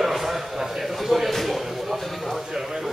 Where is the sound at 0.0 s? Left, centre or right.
Centre.